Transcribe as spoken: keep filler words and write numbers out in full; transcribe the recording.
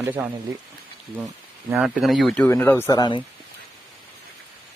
എന്റെ ചാനലിൽ ഞാൻ ഇട്ടിക്കണ യൂട്യൂബിന്റെ ട്രൗസറാണ്.